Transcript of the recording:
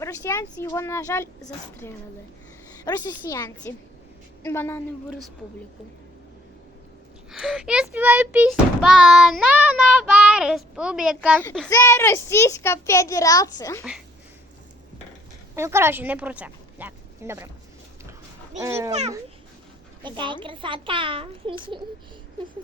Росіянці його, на жаль, застрелили. Росіянці. Бананову республіку. Я співаю пісню "Бананова республіка". Це Російська Федерація. Ну, коротше, не про це. Так, добре. Дивіться, яка я красотка.